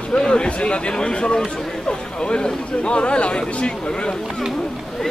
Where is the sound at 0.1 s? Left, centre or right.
Left.